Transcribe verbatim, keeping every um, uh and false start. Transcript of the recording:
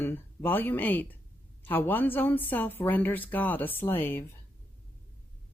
Volume eight, How One's Own Self Renders God a Slave.